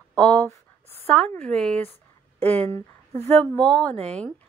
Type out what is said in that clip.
of sun rays in the morning.